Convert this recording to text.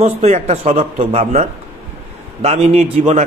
সমস্তই একটা সদর্থক ভাবনা। দামিনীর জীবন।